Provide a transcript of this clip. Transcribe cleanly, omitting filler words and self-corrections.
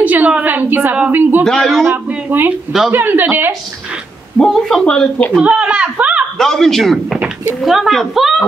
Jwenn pou fè m kisa pou vin gonfle m anba kout pwen. Fè m tande. Bon, ou fè m pale twòp. Pran m avan. Dayou vin jwenn mwen. Pran m avan.